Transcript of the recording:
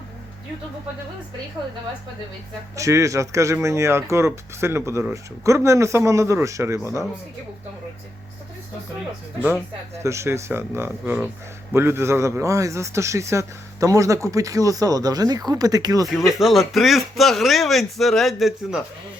Ютубу подивились, приїхали до вас подивитися. Чуєш, а скажи мені, а короп сильно подорожчав? Короп, мабуть, сама найдорожча риба, да? Ну, скільки був в тому році? 130, 140, 130. Да? 160 зараз. 160, да, короп. Бо люди зараз напишуть, ай, за 160, там можна купити кіло сала. Да вже не купите кіло сала, 300 гривень середня ціна.